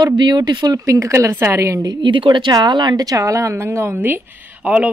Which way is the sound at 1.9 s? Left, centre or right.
Right.